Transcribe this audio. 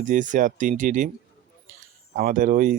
দিয়েছি আর 3টি ডিম। আমাদের ওই।